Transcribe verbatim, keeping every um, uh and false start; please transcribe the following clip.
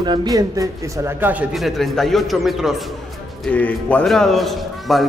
Un ambiente, es a la calle, tiene treinta y ocho metros eh, cuadrados, balcón.